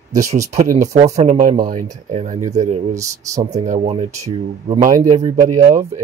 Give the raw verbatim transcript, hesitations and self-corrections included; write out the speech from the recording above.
This was put in the forefront of my mind, and I knew that it was something I wanted to remind everybody of.